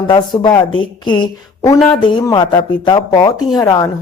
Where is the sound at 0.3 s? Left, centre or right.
Centre.